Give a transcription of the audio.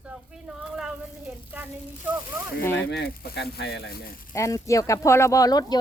สองพี่น้องเรามันเห็นกันในมีโชคโลด คืออะไรแม่ประกันภัยอะไรแม่ อันเกี่ยวกับพรบรถยนต์.